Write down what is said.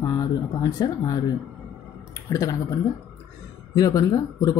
6. அப்போ ஆன்சர் 6. அடுத்த கணக்கு பாருங்கள். இதில் பாருங்கள், ஒரு